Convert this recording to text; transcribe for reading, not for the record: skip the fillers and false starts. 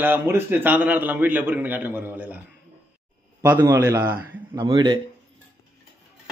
முடிச்சுட்டு சாயந்தர நேரத்தில் நம்ம வீட்டில் எப்படி இருக்குன்னு காட்டுறேன் பாருங்க. வலையில பார்த்துங்க வலையிலா நம்ம வீடு.